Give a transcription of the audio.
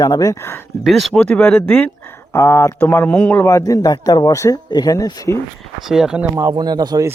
জানাবে। বৃহস্পতিবারের দিন আর তোমার মঙ্গলবার দিন ডাক্তার বসে এখানে ফ্রি। সে এখানে মা বোনেরা সব।